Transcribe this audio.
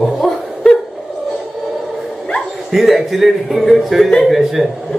He's accelerating to show his aggression.